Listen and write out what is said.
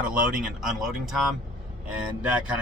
Of loading and unloading time, and that kind